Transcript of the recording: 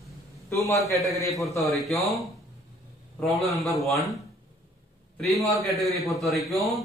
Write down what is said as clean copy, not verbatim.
2 mark கேட்டகரியை பொறுத்த வரைக்கும் problem number 1, 3 mark கேட்டகரியை பொறுத்த வரைக்கும்.